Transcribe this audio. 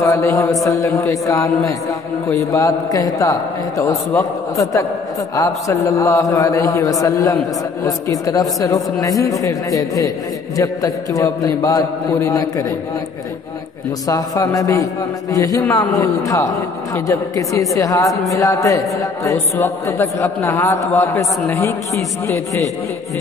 अलैहि वसल्लम के कान में कोई बात कहता तो उस वक्त तक आप सल्लल्लाहु अलैहि वसल्लम उसकी तरफ से रुख नहीं फेरते थे जब तक कि वो अपनी बात पूरी न करे। मुसाफ़ा में भी यही मामूल था कि जब किसी से हाथ मिलाते तो उस वक्त तक अपना हाथ वापस नहीं खींचते थे।